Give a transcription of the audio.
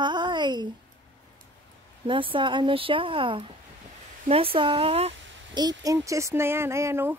Hi! Nasa ano siya? Nasa 8 inches na yan. Ayan oh.